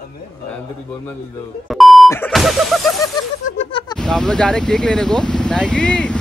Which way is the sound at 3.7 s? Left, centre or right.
Centre.